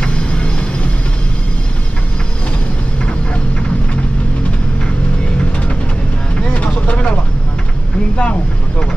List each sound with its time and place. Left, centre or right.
0.0 s vehicle: left
6.5 s vehicle: left
8.2 s vehicle: left